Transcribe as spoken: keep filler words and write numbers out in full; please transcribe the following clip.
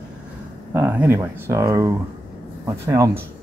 Uh, anyway, so I found